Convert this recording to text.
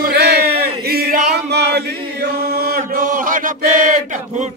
रे हीरा मालियो डोहन पेट फूट।